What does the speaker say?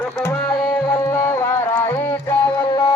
रुक्माई वल्लभा राईचा वल्लभा.